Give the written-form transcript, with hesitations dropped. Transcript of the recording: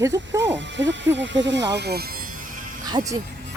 계속 펴. 계속 피고 계속 나오고. 가지.